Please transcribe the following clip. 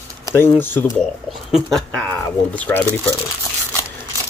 Things to the wall. I won't describe any further.